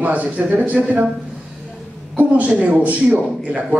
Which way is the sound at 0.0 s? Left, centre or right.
Right.